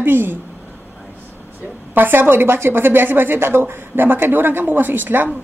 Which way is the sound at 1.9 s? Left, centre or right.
Right.